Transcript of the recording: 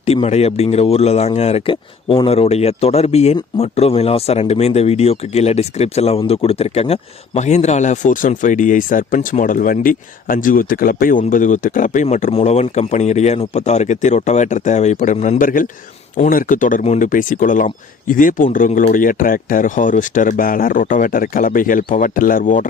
மடை அப்படிங்கிற ஊரில் தாங்க இருக்குது. ஓனருடைய தொடர்பு எண் மற்றும் விலாசம் ரெண்டுமே இந்த வீடியோக்கு கீழே டிஸ்கிரிப்ஷனில் வந்து கொடுத்துருக்காங்க. மகேந்திரால 475 DI Sarpanch model வண்டி, 5 கொத்து கலப்பை, 9 கொத்து கலப்பை மற்றும் உழவன் கம்பெனியுடைய 36 கத்தி ரொட்டவேட்டர் தேவைப்படும் நண்பர்கள் ஓனருக்கு தொடர்பு கொண்டு பேசிக்கொள்ளலாம். இதே போன்று உங்களுடைய tractor, harvester, baler, rotavator, கலப்பைகள், power tiller, water